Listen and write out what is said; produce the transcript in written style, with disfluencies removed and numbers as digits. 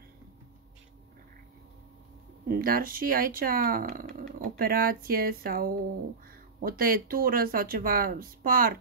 Dar și aici operație sau o tăietură sau ceva spart.